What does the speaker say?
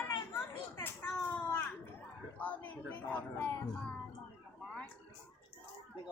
อะไรก็มีแต่ตออ่ะ ก็ไม่เอาแปมา